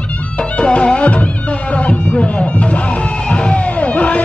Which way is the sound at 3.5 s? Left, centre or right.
Left.